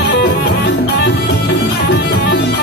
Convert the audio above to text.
(no speech)